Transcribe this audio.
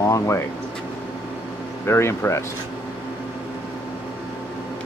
Long way. Very impressed.